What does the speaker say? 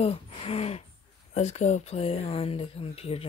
Let's go play on the computer.